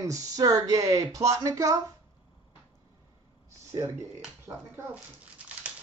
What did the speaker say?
Sergei Plotnikov. Sergei Plotnikov.